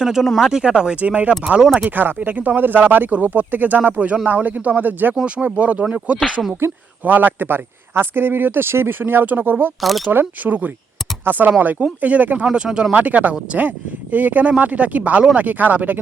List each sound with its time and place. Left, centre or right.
0.0 s speech: centre; by 5.1 s right
5.1 s a man's voice: centre; by 9.7 s right
9.8 s speech: centre
10.1 s speech: right